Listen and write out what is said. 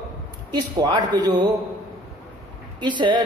इस क्वाड पे जो इस